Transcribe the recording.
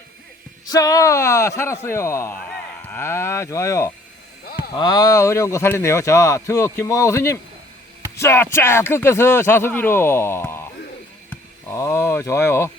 자, 살았어요. 아, 좋아요. 아, 어려운 거 살렸네요. 자, 투 김몽하 우수님. 자, 쫙 꺾어서 자수비로. 아, 좋아요.